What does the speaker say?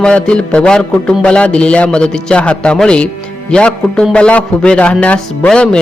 समाजातील पवार कुटुंबाला दिलेल्या मदतीच्या हातामुळे या कुटुंबाला उभे राहण्यास बळ.